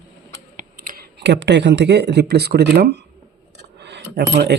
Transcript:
ক্যাপটা এখান থেকে রিপ্লেস করে দিলাম। এখন।